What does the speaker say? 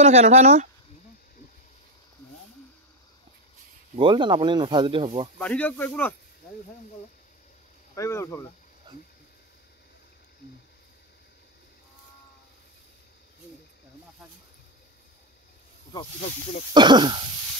নুঠায় নহয়। গ'ল যেন আপুনি নুঠায় যদি হ'ব। বান্ধি দিয়ক, একো নহয়। পাৰিব উঠাবলৈ। উঠক, উঠক, উঠক।